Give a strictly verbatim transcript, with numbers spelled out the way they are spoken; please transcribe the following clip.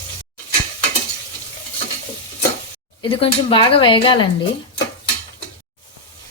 ఇది కొంచెం బాగా వేగాలండి.